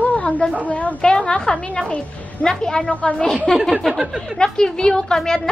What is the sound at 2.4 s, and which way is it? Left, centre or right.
Speech, centre.